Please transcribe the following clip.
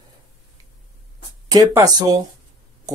¿Qué pasó?